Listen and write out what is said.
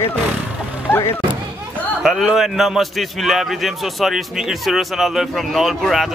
Hello and namaste, it's me Labri James. So sorry, it's me, it's Roshan all the way from Nawalpur. आज।